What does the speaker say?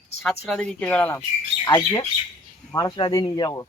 700 টাকা দিয়ে বিক্রি করালাম, আজকে 1200 টাকা দিয়ে নিয়ে যাবো।